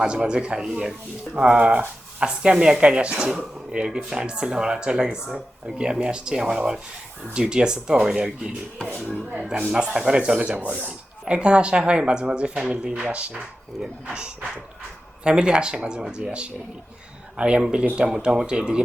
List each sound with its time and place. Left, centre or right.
0.0 s speech: centre
9.7 s speech: centre
10.6 s speech: right
13.8 s speech: centre